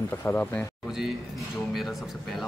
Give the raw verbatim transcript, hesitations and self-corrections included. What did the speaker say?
रखा था आपने? तो जी जो मेरा सबसे पहला।